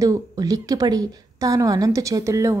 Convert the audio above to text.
ఉలిక్కిపడి తాను అనంతు చేతుల్లో.